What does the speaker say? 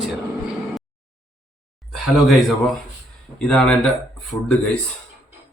Hello guys, അപ്പോൾ ഇതാണ് എന്റെ ഫുഡ് ഗൈസ്.